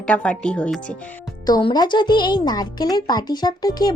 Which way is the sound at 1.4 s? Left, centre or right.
Centre.